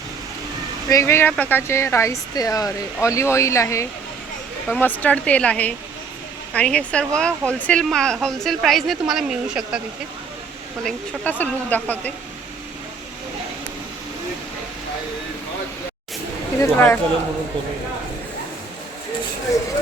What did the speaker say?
वेगवेगळ्या प्रकारचे राईस ते, अरे, ऑलिव्ह ऑइल आहे, मस्टर्ड तेल आहे आणि हे सर्व होलसेल प्राईजने तुम्हाला मिळू शकतात इथे. मला एक छोटासा लुक दाखवते. इथे.